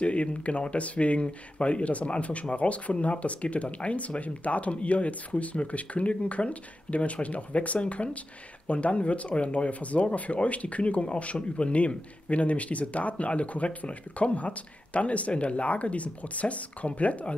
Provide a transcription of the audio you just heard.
ihr eben genau deswegen, weil ihr das am Anfang schon mal rausgefunden habt. Das gebt ihr dann ein, zu welchem Datum ihr jetzt frühestmöglich kündigen könnt und dementsprechend auch wechseln könnt. Und dann wird euer neuer Versorger für euch die Kündigung auch schon übernehmen. Wenn er nämlich diese Daten alle korrekt von euch bekommen hat, dann ist er in der Lage, diesen Prozess komplett